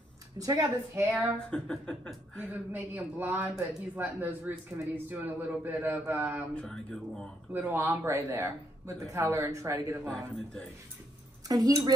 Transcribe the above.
And check out this hair. We've been making him blonde, but he's letting those roots come in. He's doing a little bit of trying to get along. Little ombre there with the color and try to get along. Back in the day. And he really